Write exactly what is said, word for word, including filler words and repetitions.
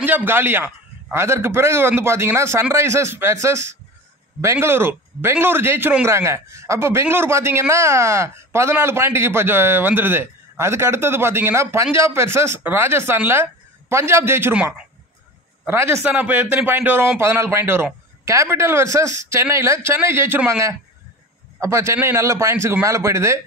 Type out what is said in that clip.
பஞ்சாப் காலியா. அதற்கு பிறகு வந்து பார்த்தீங்கன்னா சன்ரைசர்ஸ் வெர்சஸ் பெங்களூரு, பெங்களூரு ஜெயிச்சிருங்கிறாங்க. அப்போ பெங்களூர் பார்த்தீங்கன்னா பதினாலு பாயிண்ட்டுக்கு இப்போ வந்துடுது. அதுக்கு அடுத்தது பார்த்தீங்கன்னா பஞ்சாப் வெர்சஸ் ராஜஸ்தானில் பஞ்சாப் ஜெயிச்சிருமா. ராஜஸ்தான் அப்போ எத்தனை பாயிண்ட் வரும்? பதினாலு பாயிண்ட் வரும். கேபிட்டல் வெர்சஸ் சென்னையில் சென்னை ஜெயிச்சிருமாங்க. அப்போ சென்னை நல்ல பாயிண்ட்ஸுக்கு மேலே போயிடுது.